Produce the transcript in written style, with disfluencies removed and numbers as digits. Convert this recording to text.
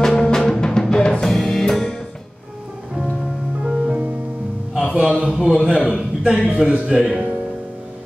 Yes, he is. Our Father who art in heaven, we thank you for this day.